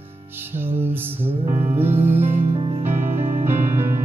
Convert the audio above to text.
Shall serve him.